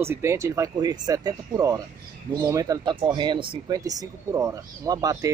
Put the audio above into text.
Dentes, ele vai correr 70 por hora. No momento ele está correndo 55 por hora. Uma bateria.